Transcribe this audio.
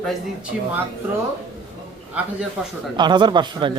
Price দিচ্ছি মাত্র 8,500 টাকা। 8,500 টাকা।